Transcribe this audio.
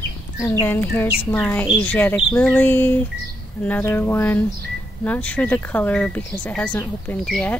And then here's my Asiatic lily, another one. Not sure the color because it hasn't opened yet.